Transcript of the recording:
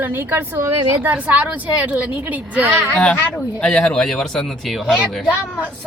નીકળશું હવે, વેધર સારું છે એટલે નીકળી જ જાય. સારું છે. આજે સારું, આજે વરસાદ નથી આવ્યો, સારું છે. એકદમ.